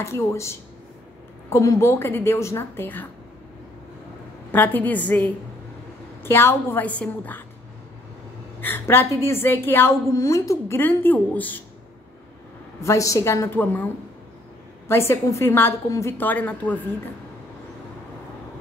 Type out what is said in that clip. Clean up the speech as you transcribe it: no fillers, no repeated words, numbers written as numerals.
Aqui hoje, como boca de Deus na terra, para te dizer que algo vai ser mudado, para te dizer que algo muito grandioso vai chegar na tua mão, vai ser confirmado como vitória na tua vida.